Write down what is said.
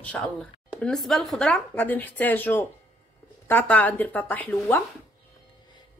ان شاء الله. بالنسبة للخضره غادي نحتاجو بطاطا، ندير بطاطا حلوة.